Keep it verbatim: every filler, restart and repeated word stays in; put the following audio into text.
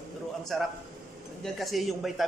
Pero ang sarap. Nandiyan kasi yung vitamin.